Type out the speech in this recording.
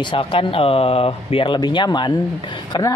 Misalkan biar lebih nyaman, karena